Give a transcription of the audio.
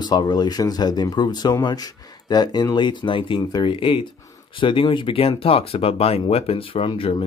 Yugoslav relations had improved so much that in late 1938, Stojadinović began talks about buying weapons from German